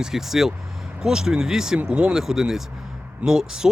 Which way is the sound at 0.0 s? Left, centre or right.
Centre.